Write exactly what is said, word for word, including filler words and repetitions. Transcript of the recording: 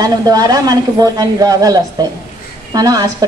దాని ద్వారా మనకి బోలెడన్ని రోగాలు వస్తాయి. మనం హాస్పిటల్.